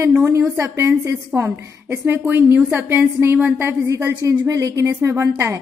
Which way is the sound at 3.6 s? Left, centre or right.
Right.